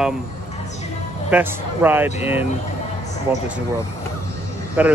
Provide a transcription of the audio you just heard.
Best ride in Walt Disney World. Better